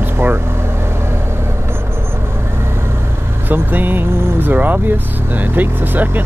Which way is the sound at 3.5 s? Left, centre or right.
Right.